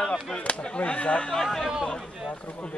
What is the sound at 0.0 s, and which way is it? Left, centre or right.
Chop, centre.